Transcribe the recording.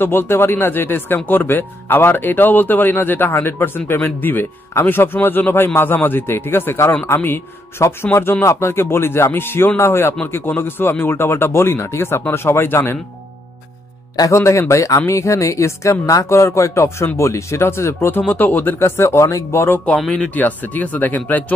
বলতে পারি না যে এটা স্ক্যাম করবে, আবার এটাও বলতে পারি না যে এটা 100% পেমেন্ট দিবে। আমি সবসময়ের জন্য ভাই মাঝামাঝিতে, ঠিক আছে? কারণ আমি সবসময়ের জন্য আপনাকে বলি যে আমি শিওর না হয়ে আপনাকে কোনো কিছু আমি উল্টাপাল্টা বলি না, ঠিক আছে? আপনারা সবাই জানেন। এখন দেখেন ভাই, আমি এখানে স্ক্যাম না করার কয়েকটা অপশন বলি। সেটা হচ্ছে যে প্রথমত ওদের কাছে অনেক বড় কমিউনিটি আছে, ঠিক আছে? দেখেন প্রায়